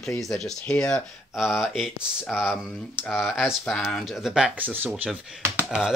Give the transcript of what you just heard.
Please, they're just here. It's as found. The backs are sort of.